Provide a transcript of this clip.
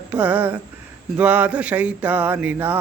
ద్వాదశైతాని.